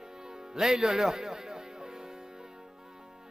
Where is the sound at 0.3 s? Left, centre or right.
Centre.